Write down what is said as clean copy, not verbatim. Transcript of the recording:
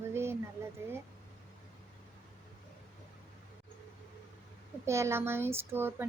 ரொம்பவே நல்லது. இப்போ எல்லா மாவையும் ஸ்டோர் பண்ணி.